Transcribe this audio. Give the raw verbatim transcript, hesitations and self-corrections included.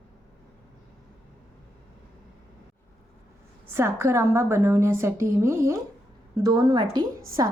साखर आंबा बनवण्यासाठी मी हे दोन वाटी साखर.